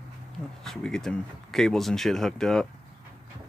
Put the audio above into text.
So we get them cables and shit hooked up.